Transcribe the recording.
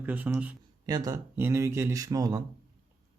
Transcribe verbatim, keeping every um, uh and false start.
Yapıyorsunuz. Ya da yeni bir gelişme olan.